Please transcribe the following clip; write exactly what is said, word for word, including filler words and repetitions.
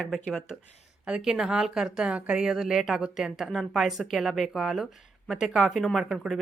ಆಗಬೇಕು ಇವತ್ತು. ಅದಕ್ಕೆ ನಾ ಹಾಲು ಕರ್ತ ಕರಿಯೋದು ಲೇಟ್ ಆಗುತ್ತೆ ಅಂತ. ನಾನು ಪಾಯಸಕ್ಕೆಲ್ಲ ಬೇಕು ಹಾಲು, ಮತ್ತು ಕಾಫಿನೂ ಮಾಡ್ಕೊಂಡು ಕುಡಿಬೇಕು.